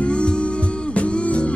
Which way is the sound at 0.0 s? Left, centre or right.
Left.